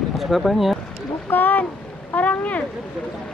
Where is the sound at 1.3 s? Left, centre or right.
Left.